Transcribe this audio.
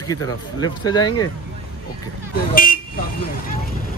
की तरफ लिफ्ट से जाएंगे। ओके।